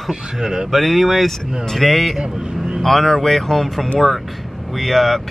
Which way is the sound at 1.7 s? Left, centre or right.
Centre.